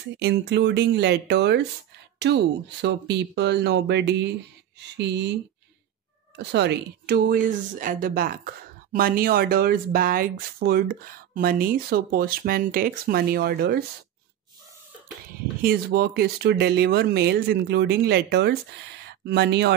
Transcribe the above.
Including letters, to. So people, nobody, she, sorry, to is at the back. Money orders, bags, food, money. So postman takes money orders. His work is to deliver mails including letters, money